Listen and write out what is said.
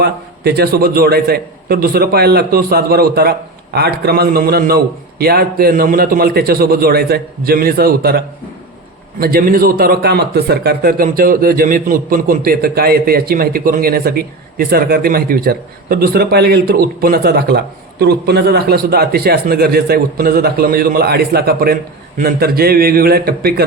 त्याच्यासोबत जोडायचा आहे. तर दुसरं पाहायला लागतो 7/12 उतारा, 8 क्रमांक नमुना 9, या नमुना तुम्हाला त्याच्यासोबत जोडायचा आहे. जमिनीचा उतारा. मग जमिनीचा उतारा का मागतं सरकार? तर तुमच्या जमिनीतून उत्पन्न कोणतं येतं, काय येतं याची माहिती करून घेण्यासाठी ते सरकार ते माहिती विचार. तर दुसरं पाहायला गेलं तर उत्पन्नाचा दाखला. तर उत्पन्नाचा दाखलासुद्धा अतिशय असणं गरजेचं आहे. उत्पन्नाचा दाखला म्हणजे तुम्हाला 2.5 लाखापर्यंत नंतर जे वेगवेगळ्या टप्पे.